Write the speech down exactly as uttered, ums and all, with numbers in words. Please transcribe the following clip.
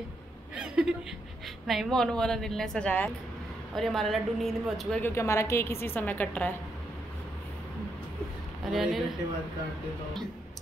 नहीं, मोनू और अनिल ने सजाया। और ये हमारा लड्डू नींद में हो चुका है क्योंकि हमारा केक इसी समय कट रहा है। अरे अनिल। घंटे बाद काट देता हूँ।